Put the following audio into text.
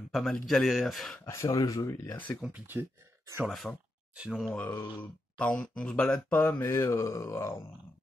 Pas mal galéré à faire le jeu, il est assez compliqué sur la fin. Sinon, pas on se balade pas, mais voilà,